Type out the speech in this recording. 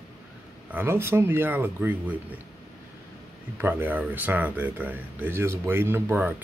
I know some of y'all agree with me. He probably already signed that thing. They just waiting to broadcast.